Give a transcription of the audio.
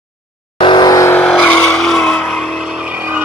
(no speech)